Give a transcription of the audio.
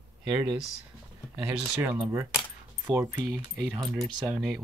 Here it is, and here's the serial number, 4P80078.